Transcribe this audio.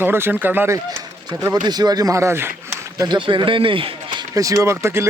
संरक्षण करणारे छत्रपती शिवाजी महाराज त्यांच्या प्रेरणेने हे शिवभक्त किल्ले.